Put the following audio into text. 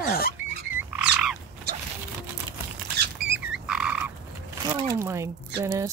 Oh my goodness.